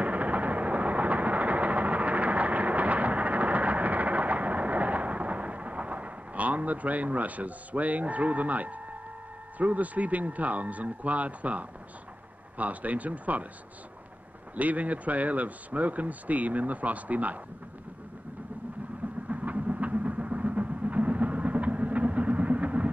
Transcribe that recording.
On the train rushes, swaying through the night, through the sleeping towns and quiet farms, past ancient forests, leaving a trail of smoke and steam in the frosty night.